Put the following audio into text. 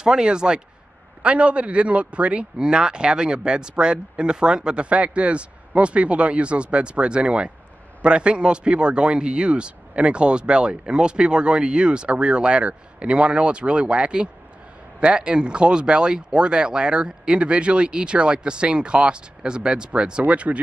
Funny is, like, I know that it didn't look pretty not having a bedspread in the front, but the fact is, most people don't use those bedspreads anyway. But I think most people are going to use an enclosed belly, and most people are going to use a rear ladder. And you want to know what's really wacky? That enclosed belly or that ladder individually each are like the same cost as a bedspread. So which would you